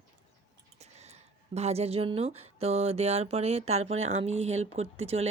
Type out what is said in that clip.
ভাজার জন্য। তো দেওয়ার পরে তারপরে আমি হেল্প করতে চলে।